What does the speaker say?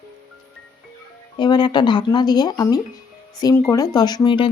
এবার একটা ঢাকনা দিয়ে আমি সিম করে 10 মিনিটের।